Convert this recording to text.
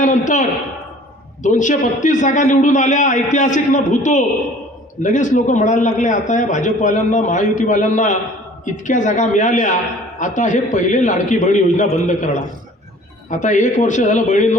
नंतर 232 जागा निवडून आल्या, ऐतिहासिक ना भूतो. लगेच लोक म्हणायला लागले, आता या भाजपवाल्यांना, महायुतीवाल्यांना इतक्या जागा मिळाल्या, आता हे पहिले लाडकी बहीण योजना बंद करणार. आता एक वर्ष झालं बहिणींनो.